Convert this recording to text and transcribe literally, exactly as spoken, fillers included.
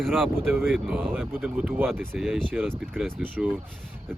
Гра, буде видно, але будемо готуватися. Я ще раз підкреслю, що.